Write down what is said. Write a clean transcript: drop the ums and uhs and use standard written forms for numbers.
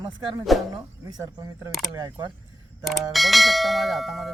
नमस्कार मित्रांनो, मी सर्पमित्र विशाल गायकवाड. तर बघू शकता, माझ्या हातामध्ये.